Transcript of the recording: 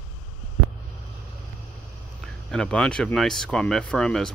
And a bunch of nice squamiferum as